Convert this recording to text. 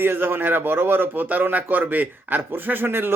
দিয়ে যখন এরা বড় বড় প্রতারণা করবে আর প্রশাসনের।